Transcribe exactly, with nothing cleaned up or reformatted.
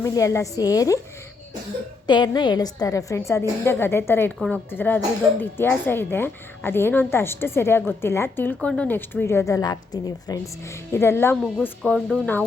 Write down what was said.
ಎಲ್ಲ ಸೇರಿ ತೇರನ್ನ ಎಳಿಸ್ತಾರೆ ಫ್ರೆಂಡ್ಸ್. ಅದು ಹಿಂದೆ ಗದೆ ಥರ ಇಟ್ಕೊಂಡು ಹೋಗ್ತಿದ್ದಾರೆ. ಅದ್ರದ್ದೊಂದು ಇತಿಹಾಸ ಇದೆ, ಅದೇನು ಅಂತ ಅಷ್ಟು ಸರಿಯಾಗಿ ಗೊತ್ತಿಲ್ಲ, ತಿಳ್ಕೊಂಡು ನೆಕ್ಸ್ಟ್ ವೀಡಿಯೋದಲ್ಲಿ ಹಾಕ್ತೀನಿ ಫ್ರೆಂಡ್ಸ್. ಇದೆಲ್ಲ ಮುಗಿಸ್ಕೊಂಡು ನಾವು.